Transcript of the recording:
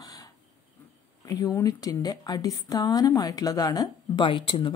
യൂണിറ്റിന്റെ അടിസ്ഥാനമായിട്ടുള്ളതാണ് ബൈറ്റ് എന്ന്.